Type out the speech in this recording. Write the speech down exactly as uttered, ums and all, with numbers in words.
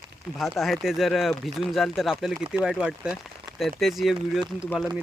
भात आहे ते जर भिजून जाल तर आपल्याला किती वाईट वाटतं. तर तेच या व्हिडिओतून तुम्हाला मी.